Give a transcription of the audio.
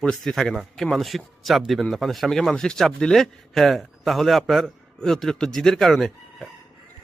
পরিস্থিতি থাকে না। কে মানসিক চাপ দিবেন না, মানে স্বামীকে মানসিক চাপ দিলে হ্যাঁ তাহলে আপনার অতিরিক্ত জিদের কারণে।